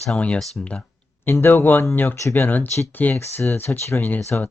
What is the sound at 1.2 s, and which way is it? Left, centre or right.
Speech, left.